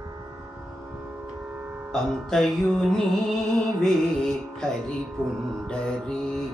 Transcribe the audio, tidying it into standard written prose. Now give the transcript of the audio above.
అంతయు నీవే హరి పుండరీ.